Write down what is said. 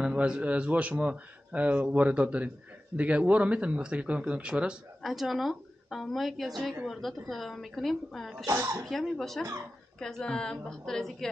و از وا شما واردات دارین. دیگه او رو می‌تونین گفته که کدام کدام کشور است؟ جانا، ما یکی از جایی که واردات می‌کنیم کشور ترکیه می باشه که از بخاطر از اینکه.